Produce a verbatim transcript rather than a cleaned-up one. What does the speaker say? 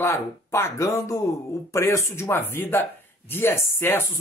Claro, pagando o preço de uma vida de excessos.